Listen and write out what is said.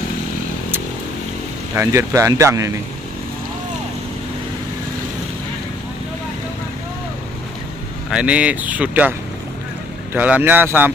Banjir bandang ini. Nah, ini sudah dalamnya sampai.